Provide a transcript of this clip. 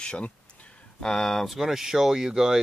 So I'm going to show you guys.